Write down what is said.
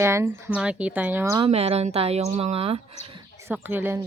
Ayan, makikita nyo, meron tayong mga succulent.